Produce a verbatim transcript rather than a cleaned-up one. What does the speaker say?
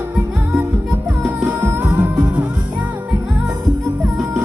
แต่งงานกับเธอ อยากแต่งงานกับเธอ